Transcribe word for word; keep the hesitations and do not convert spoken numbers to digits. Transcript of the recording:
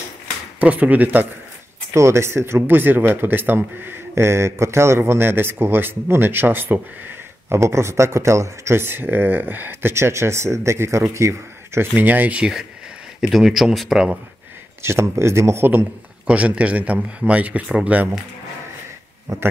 Просто люди так, то десь трубу зірве, то десь там е, котел рвоне, десь когось, ну не часто. Або просто так котел щось е, тече через декілька років, щось міняють їх і думають, в чому справа. Чи там з димоходом кожен тиждень там мають якусь проблему. Отак.